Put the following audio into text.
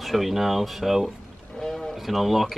I'll show you now. So you can unlock